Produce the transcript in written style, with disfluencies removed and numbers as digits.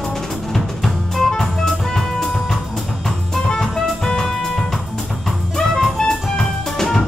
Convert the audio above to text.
(no speech)